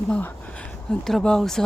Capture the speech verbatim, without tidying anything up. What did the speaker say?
Nagtrabaho sa.